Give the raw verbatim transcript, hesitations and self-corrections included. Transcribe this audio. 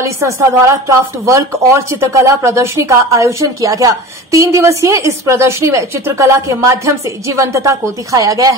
संस्था द्वारा craft work और चित्रकला प्रदर्शनी का आयोजन किया गया। तीन दिवसीय इस प्रदर्शनी में चित्रकला के माध्यम से जीवंतता को दिखाया गया।